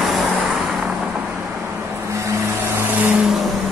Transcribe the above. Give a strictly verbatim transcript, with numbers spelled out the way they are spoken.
(no speech)